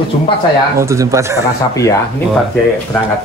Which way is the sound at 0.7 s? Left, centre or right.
Centre.